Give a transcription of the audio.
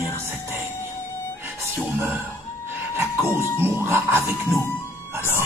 S'éteigne. Si on meurt, la cause mourra avec nous. Alors.